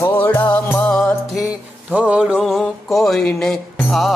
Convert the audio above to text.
થોડામાંથી થોડું કોઈને.